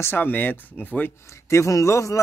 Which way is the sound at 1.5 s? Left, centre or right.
Left.